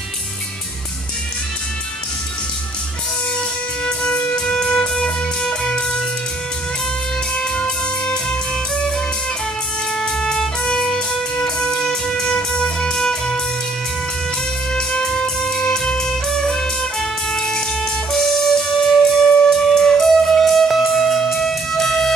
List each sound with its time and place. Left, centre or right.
3.8 s music: left
7.3 s music: left
9.9 s music: centre
14.7 s music: left